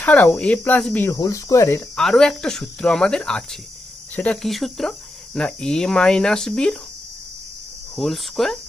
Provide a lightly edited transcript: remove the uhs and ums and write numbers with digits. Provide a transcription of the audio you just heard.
এছাড়াও এ প্লাস বির হোল স্কোয়ারের আরও একটা সূত্র আমাদের আছে, সেটা কি সূত্র না এ মাইনাস বির হোল স্কোয়ার।